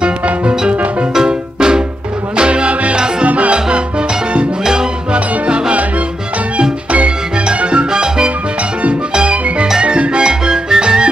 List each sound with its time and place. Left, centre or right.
1.2 s music: right
3.3 s salsa music: right
3.5 s salsa music: right
5.7 s salsa music: right
6.9 s music: right
7.9 s salsa music: right
9.1 s music: right
9.8 s salsa music: right
10.2 s music: right